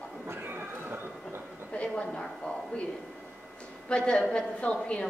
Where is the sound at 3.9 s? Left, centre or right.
Centre.